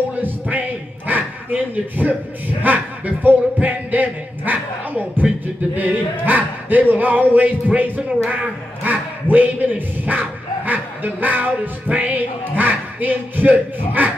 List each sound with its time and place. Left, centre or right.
0.1 s a man's voice: right